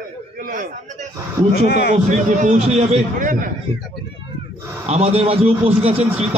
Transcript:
উচ্চতম শৃঙ্গে পৌঁছে যাবে। আমাদের মাঝে উপস্থিত আছেন শ্রী।